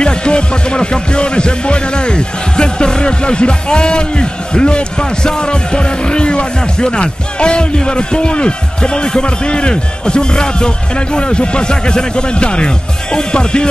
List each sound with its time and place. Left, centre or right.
0.0 s music: left